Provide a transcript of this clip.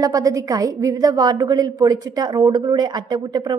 പദ്ധതിക്കായി വിവിധ വാർഡുകളിൽ പൊളിച്ചിട്ട റോഡുകളുടെ അറ്റകുറ്റപ്രവൃത്തി.